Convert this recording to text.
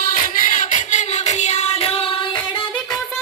అన్నడో పెద్దన్న ఉయ్యాలో. ఏడాది.